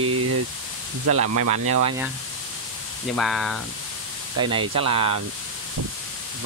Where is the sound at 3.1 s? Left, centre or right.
Centre.